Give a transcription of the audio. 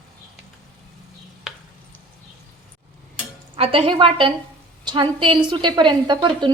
आता हे वाटण छान तेल सुटेपर्यंत परतून.